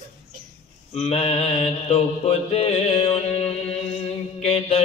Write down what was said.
मैं तो खुद उनके।